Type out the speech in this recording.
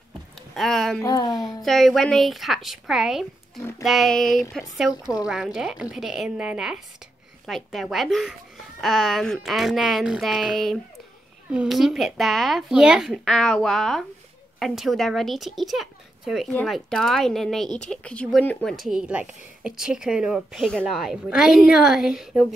So when they catch prey, they put silk all around it and put it in their nest, like their web. And then they keep it there for like an hour until they're ready to eat it. So it can like die and then they eat it, because you wouldn't want to eat like a chicken or a pig alive, would you? I know. It'll be